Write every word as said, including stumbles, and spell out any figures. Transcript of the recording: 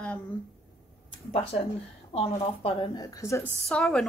Um, button, on and off button, because it's so annoying.